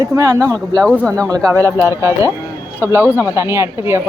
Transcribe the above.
இதுக்குமே வந்து உங்களுக்கு ப்ளவுஸ் வந்து உங்களுக்கு அவைலபிளாக இருக்காது. ஸோ ப்ளவுஸ் நம்ம தனியாக எடுத்து வியர்.